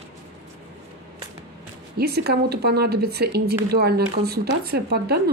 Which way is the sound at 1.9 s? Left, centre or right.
Right.